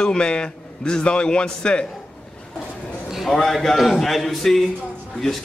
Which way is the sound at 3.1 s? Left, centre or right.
Centre.